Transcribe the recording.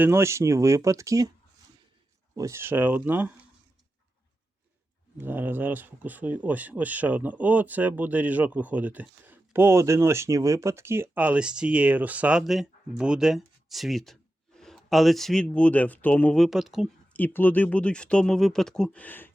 Одиночні випадки. Ось ще одна. Зараз, зараз фокусую. Ось ще одна. О, це буде ріжок виходити. Поодиночні випадки, але з цієї розсади буде цвіт. Але цвіт буде в тому випадку, і плоди будуть в тому випадку.